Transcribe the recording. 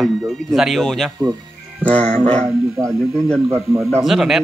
Radio nhá. Và những cái nhân vật mà đóng rất là nét.